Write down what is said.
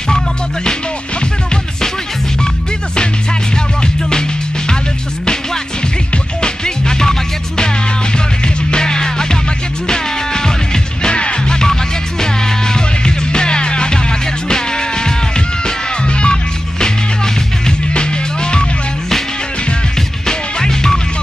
Fuck my mother-in-law, I'm finna run the streets. Be the syntax error, delete. I live to spin wax, repeat, but on beat. I got my get you now. Gonna get you now. I got my get you now. Gonna get you now. I got my get you now. Gonna get you now. I got my get you now.